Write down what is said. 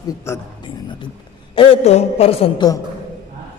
Tingnan natin. Eh, ito, para saan to?